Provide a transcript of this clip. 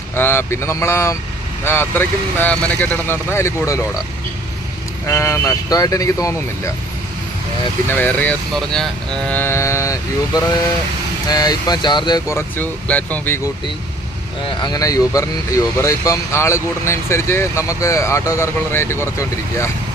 പിന്നെ നമ്മൾ അത്രയ്ക്കും മെനക്കെട്ടിടന്ന് നടന്നാൽ അതിൽ കൂടുതൽ ഓടാം. നഷ്ടമായിട്ട് എനിക്ക് തോന്നുന്നില്ല. പിന്നെ വേറെ കേസെന്ന് പറഞ്ഞാൽ യൂബർ ഇപ്പം ചാർജ് കുറച്ചു, പ്ലാറ്റ്ഫോം ഫീ കൂട്ടി. അങ്ങനെ യൂബർ ഇപ്പം ആൾ കൂടുന്നതനുസരിച്ച് നമുക്ക് ആട്ടോക്കാർക്കുള്ള റേറ്റ് കുറച്ചുകൊണ്ടിരിക്കുക.